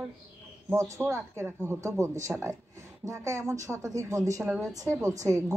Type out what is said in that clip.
বছর আটকে রাখা হতো বন্দিশালায়। ঢাকায় এমন শতাধিক বন্দিশালা রয়েছে বলছে।